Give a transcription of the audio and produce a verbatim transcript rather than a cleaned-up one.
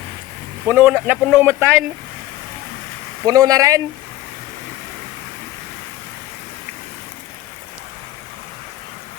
Puno na, napuno mo time. Puno na rin.